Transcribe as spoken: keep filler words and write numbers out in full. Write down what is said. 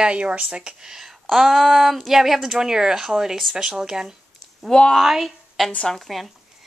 Yeah, you are sick. Um, yeah, we have to join your holiday special again. Why? And Sonic Fan.